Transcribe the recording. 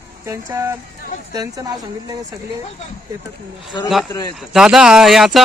त्यांचं नाव सांगितलं की सगळे येतात म्हणजे. सर्व मित्र येतात. दादा, याचा.